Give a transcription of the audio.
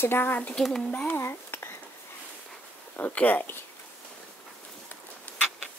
Now I have to get him back. Okay.